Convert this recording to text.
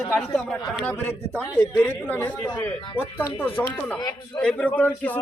গাড়িতে আমরা টানা ব্রেক দিতাম, এই ব্রেকগুলো অত্যন্ত যন্ত্রণা। এই ব্রেকগুলো কিছু।